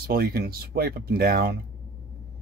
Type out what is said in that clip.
You can swipe up and down.